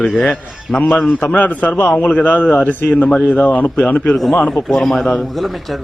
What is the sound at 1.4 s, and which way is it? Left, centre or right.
A man's voice, left.